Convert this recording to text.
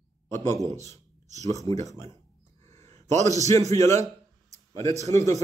Wat maak ons? Ons is hoogmoedig, man. Vader se seën vir julle, maar dit is genoeg nou.